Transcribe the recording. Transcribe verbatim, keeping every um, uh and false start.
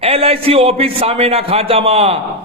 LIC office સામેના ખાંચામાં.